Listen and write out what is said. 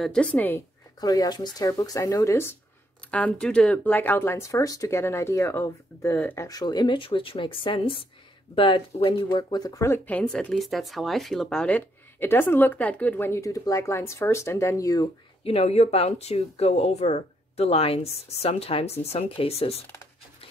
Disney Coloriage Mystère books, I notice, do the black outlines first to get an idea of the actual image, which makes sense. But when you work with acrylic paints, at least that's how I feel about it, it doesn't look that good when you do the black lines first and then you know, you're bound to go over the lines sometimes in some cases.